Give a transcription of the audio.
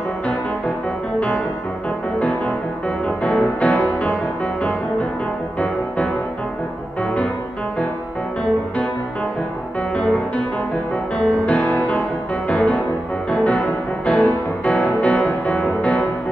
(no speech)